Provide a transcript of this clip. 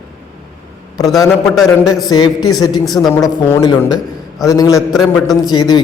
പ്രധാനപ്പെട്ട രണ്ട് safety settings നമ്മുടെ ഫോണിലുണ്ട്. അത് നിങ്ങൾ എത്രയും പെട്ടെന്ന് ചെയ്ത്.